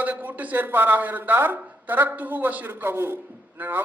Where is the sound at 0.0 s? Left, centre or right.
Right.